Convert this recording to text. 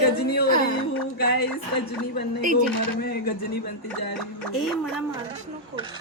गजनी हो रही हूँ गाइस, गजनी बनने को उम्र में गजनी बनती जा रही हूँ. ए, मला मारूच नको.